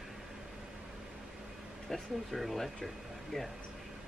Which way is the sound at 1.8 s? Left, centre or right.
Centre.